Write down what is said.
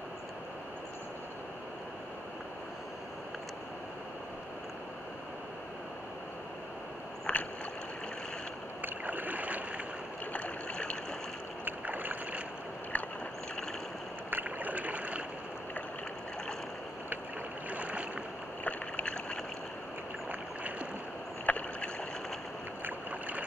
(no speech)